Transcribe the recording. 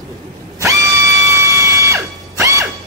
(no speech)